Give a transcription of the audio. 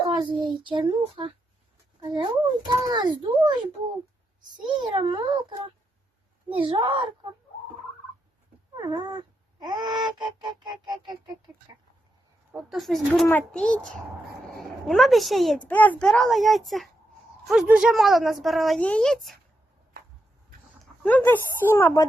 Показує і чернуха. Каже, ой, та у нас дощ був, сиро, мокро, не жарко. Ага. Ка-ка-ка-ка-ка-ка-ка. Ото щось бурматить. Нема більше яєць, бо я збирала яйця. Щось дуже мало назбирала яєць. Ну, десь 7 або